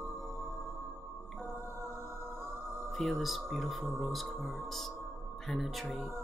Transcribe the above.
Feel this beautiful rose quartz penetrate.